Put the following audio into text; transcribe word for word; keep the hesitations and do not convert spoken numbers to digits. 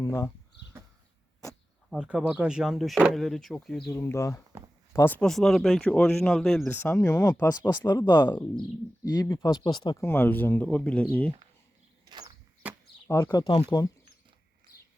Arka bagaj yan döşemeleri çok iyi durumda. Paspasları belki orijinal değildir sanmıyorum ama paspasları da iyi bir paspas takım var üzerinde. O bile iyi. Arka tampon.